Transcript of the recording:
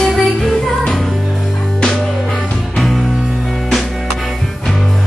Beginner.